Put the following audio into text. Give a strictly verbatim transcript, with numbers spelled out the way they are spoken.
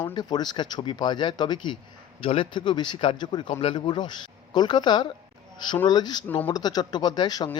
পরিষ্কার ছবি পাওয়া যায়। তবে কি জলের থেকেও বেশি কার্যকরী কমলালেবুর রস? কলকাতার সোনোলজিস্ট নম্রতা চট্টোপাধ্যায়ের সঙ্গে।